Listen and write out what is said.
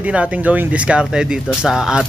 Hindi natin gawing diskarte dito sa